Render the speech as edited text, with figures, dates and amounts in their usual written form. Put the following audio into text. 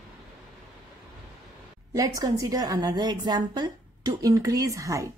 Let's consider another example to increase height.